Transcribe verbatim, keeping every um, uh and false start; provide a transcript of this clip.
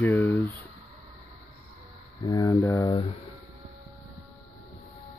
Jews, and uh,